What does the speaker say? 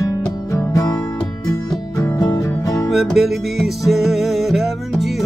Well, Billy B said, haven't you